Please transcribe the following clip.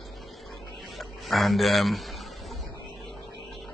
And.